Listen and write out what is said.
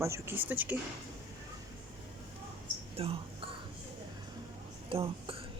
Бачу кісточки. Так. Так.